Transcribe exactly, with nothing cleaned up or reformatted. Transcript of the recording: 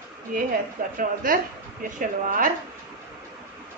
ये है इसका ट्राउज़र या शलवार।